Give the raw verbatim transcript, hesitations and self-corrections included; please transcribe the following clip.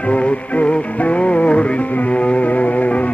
Το χωρισμό.